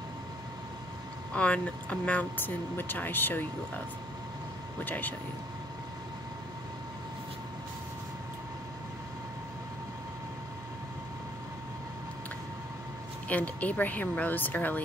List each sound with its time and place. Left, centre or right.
1.3 s speech: centre
4.8 s speech: left
13.3 s speech: left